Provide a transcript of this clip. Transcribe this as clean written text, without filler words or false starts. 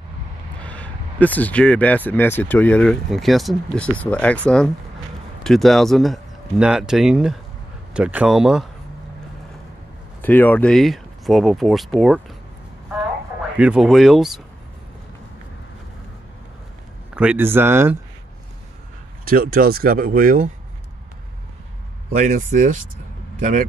This is Jerry Bassett, Massey Toyota in Kinston. This is for Axon 2019 Tacoma TRD 4x4 Sport. Beautiful wheels. Great design. Tilt telescopic wheel. Lane assist. Dynamic.